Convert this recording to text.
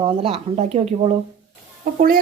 തോന്നലാ, ഉണ്ടാക്കി നോക്കിക്കോളൂ. അപ്പോൾ പുളി.